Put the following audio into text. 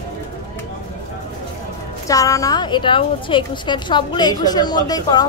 4 আনা, এটাও হচ্ছে 21 ক্যারেট। সবগুলো 21-এর মধ্যেই করা।